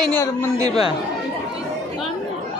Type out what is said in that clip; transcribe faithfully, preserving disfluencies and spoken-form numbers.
नहीं मंदिर पे।